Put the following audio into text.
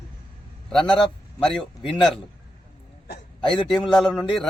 Runner-up మరియు విన్నర్లు 5 టీముల నుండి.